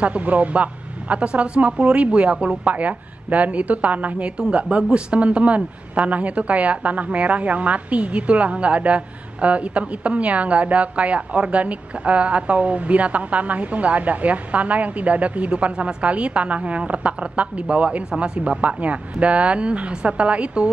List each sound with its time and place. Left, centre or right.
0.0 s a woman's voice: right